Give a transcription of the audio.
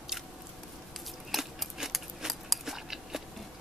(no speech)